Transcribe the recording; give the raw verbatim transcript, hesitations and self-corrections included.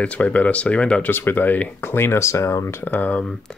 It's way better. So you end up just with a cleaner sound. Um,